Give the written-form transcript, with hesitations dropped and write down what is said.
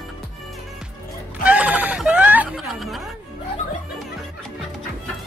Naman.